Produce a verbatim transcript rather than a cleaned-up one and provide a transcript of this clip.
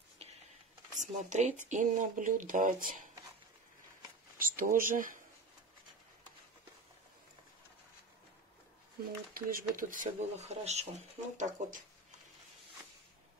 Смотреть и наблюдать. Что же? Ну, вот, лишь бы тут все было хорошо. Ну, так вот.